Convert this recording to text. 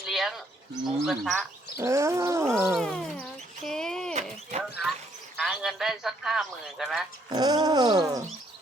เลี้ยงหมูกระทะ เออ โอเค เดี๋ยวหาเงินได้สัก50,000กันนะ เออ